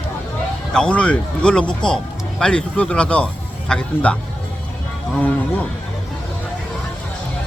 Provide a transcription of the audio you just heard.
자, 오늘 이걸로 먹고 빨리 숙소 들어가서 자겠습니다.